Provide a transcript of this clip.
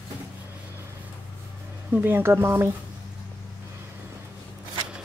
You being a good mommy.